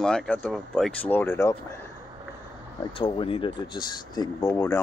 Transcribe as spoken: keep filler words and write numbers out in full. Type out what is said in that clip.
Lot, got the bikes loaded up. I told Juanita to just take Bobo down.